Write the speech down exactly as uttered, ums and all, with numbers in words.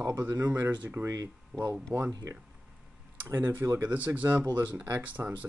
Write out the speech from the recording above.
But the numerator's degree, well, one here. And if you look at this example, there's an x times